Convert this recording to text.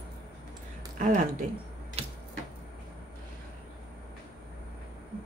Adelante.